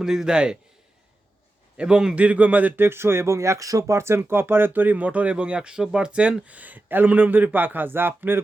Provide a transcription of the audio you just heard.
নির্দ্বিধায় এবং দীর্ঘমেয়াদী টেকসই এবং 100% কপারের তৈরি মোটর এবং 100% অ্যালুমিনিয়াম তৈরি পাখা, যা আপনার।